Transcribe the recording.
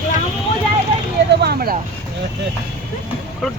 গ্রাম্য জায়গায় দিয়ে দেবো আমরা।